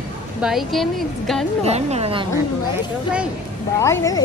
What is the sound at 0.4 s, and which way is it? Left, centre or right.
A woman's voice, centre.